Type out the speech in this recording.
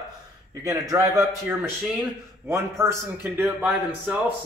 You're gonna drive up to your machine. One person can do it by themselves.